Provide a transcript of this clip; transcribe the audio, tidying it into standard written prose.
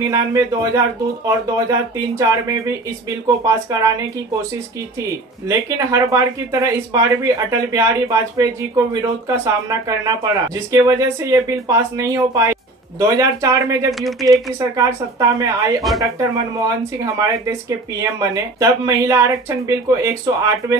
99, 2002 और 2003-4 में भी इस बिल को पास कराने की कोशिश की थी, लेकिन हर बार की तरह इस बार भी अटल बिहारी वाजपेयी जी को विरोध का सामना करना पड़ा, जिसके वजह से ये बिल पास नहीं हो पाई। 2004 में जब यूपीए की सरकार सत्ता में आई और डॉक्टर मनमोहन सिंह हमारे देश के पीएम बने, तब महिला आरक्षण बिल को 108वें।